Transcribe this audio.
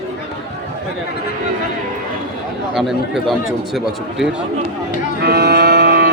কানে মুখে দাম চলছে বাছুরটির।